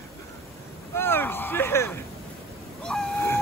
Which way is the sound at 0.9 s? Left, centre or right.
Centre.